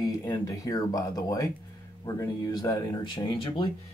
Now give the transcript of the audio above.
Into here, by the way. We're going to use that interchangeably.